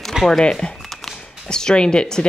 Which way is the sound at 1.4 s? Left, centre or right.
Centre.